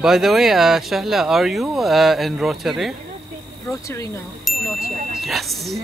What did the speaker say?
By the way, Shahla, are you in Rotary? Rotary, no, not yet. Yes.